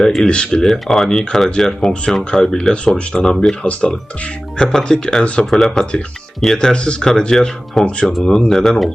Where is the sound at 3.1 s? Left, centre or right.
Centre.